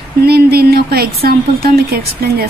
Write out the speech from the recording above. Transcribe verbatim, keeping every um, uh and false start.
నేను దీన్ని ఒక ఎగ్జాంపుల్తో మీకు ఎక్స్ప్లెయిన్ చేస్తాను.